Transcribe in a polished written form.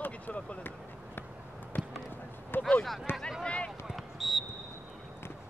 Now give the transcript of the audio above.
Nogi trzeba koledzy. Spokojnie.